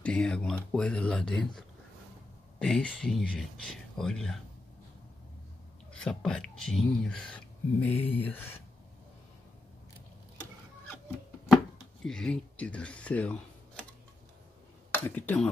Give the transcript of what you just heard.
Tem alguma coisa lá dentro? Tem sim, gente. Olha. Sapatinhos, meias. Gente do céu. Aqui tem uma